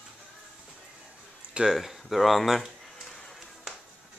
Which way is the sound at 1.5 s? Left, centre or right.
Centre.